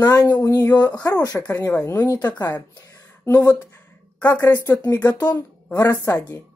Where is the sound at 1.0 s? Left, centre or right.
Left.